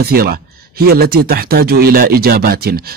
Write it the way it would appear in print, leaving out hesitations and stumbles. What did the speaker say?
كثيرة هي التي تحتاج إلى إجابات.